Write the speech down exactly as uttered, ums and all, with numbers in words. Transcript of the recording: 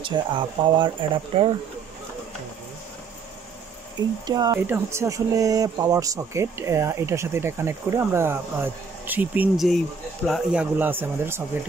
হচ্ছে power adapter. এইটা এটা হচ্ছে আসলে পাওয়ার সকেট। এটার সাথে এটা কানেক্ট করে আমরা থ্রি পিন যেই ইয়াগুলো আছে আমাদের সকেট।